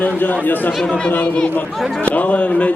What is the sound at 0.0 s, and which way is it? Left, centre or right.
Speech, left.